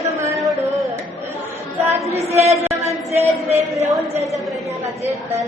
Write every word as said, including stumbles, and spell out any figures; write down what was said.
మానవుడు. సర్జరీ చేసామని చేసిన ఎవరు చేసేస్తారు అలా జీవితాలు.